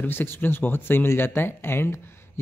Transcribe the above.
Service experience बहुत सही मिल जाता है। एंड।